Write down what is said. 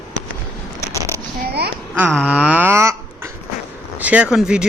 সে এখন ভিডিও।